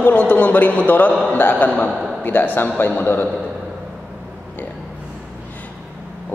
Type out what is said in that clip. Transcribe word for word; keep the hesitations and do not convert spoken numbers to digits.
Untuk memberi mudarat tidak akan mampu, tidak sampai mudarat itu. Ya.